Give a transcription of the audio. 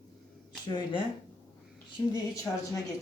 Şöyle. Şimdi iç harcına geç.